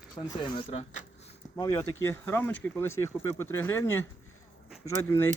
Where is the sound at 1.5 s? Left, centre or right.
Centre.